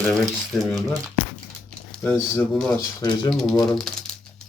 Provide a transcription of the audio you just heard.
Söylemek istemiyorlar. Ben size bunu açıklayacağım. Umarım.